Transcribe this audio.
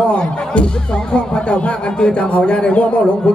ที่ 12 ของพระเจ้าพากันจื่อจำเอา อย่าได้มัวเมาหลง